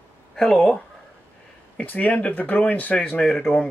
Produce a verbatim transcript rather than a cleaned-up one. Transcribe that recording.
Hello, it's the end of the growing season here at Home.